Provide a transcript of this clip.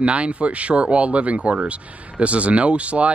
9-foot short wall living quarters. This is a no slide.